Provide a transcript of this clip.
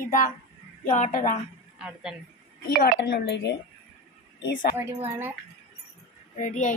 ഇതാ ഈ ഓട്ടതാ അവിടെ തന്നെ. ഈ ഓട്ടനുള്ളിൽ ഈ ഒരു വള റെഡിയായി.